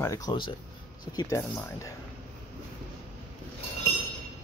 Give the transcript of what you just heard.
Try to close it. So keep that in mind.